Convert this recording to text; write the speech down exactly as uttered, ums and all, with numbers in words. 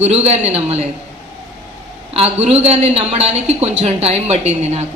గురువుగారిని నమ్మలేదు. ఆ గురువుగారిని నమ్మడానికి కొంచెం టైం పట్టింది నాకు.